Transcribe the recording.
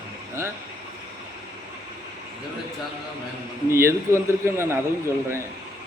ஆ? இதை விட சார்ந்து தான் பயணம் பண்ண. நீ எதுக்கு வந்திருக்குன்னு நான் அதுவும் சொல்கிறேன்.